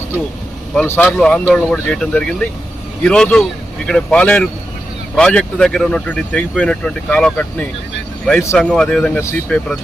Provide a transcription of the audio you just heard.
పలుసార్లు ఆందోళన కూడా చేయడం జరిగింది. ఈరోజు ఇక్కడ పాలేరు ప్రాజెక్టు దగ్గర ఉన్నటువంటి తెగిపోయినటువంటి కాలువకట్టుని రైతు సంఘం, అదేవిధంగా సిపిఐ.